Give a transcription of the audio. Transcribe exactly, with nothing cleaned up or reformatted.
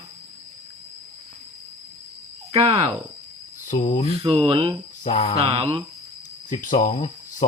เก้า ศูนย์ ศูนย์ สาม สาม สิบสอง